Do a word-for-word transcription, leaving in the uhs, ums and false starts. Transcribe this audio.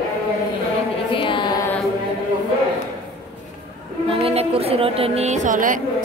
Ini IKEA. Mami naik kursi roda nih soalnya.